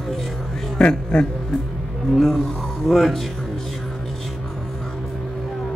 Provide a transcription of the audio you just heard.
No chodź, chodź, chodź.